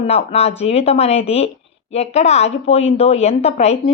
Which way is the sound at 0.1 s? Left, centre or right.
Left.